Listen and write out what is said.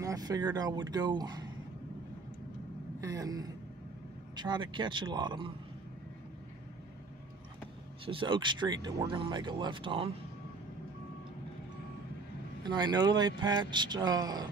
I figured I would go and try to catch a lot of them. This is Oak Street that we're going to make a left on. And I know they patched